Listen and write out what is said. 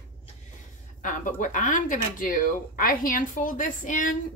But what I'm going to do, I hand fold this in.